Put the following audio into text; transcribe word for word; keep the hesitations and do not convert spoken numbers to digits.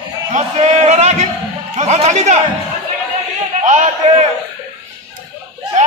पूरा राख। हाँ, चाली था। आठ।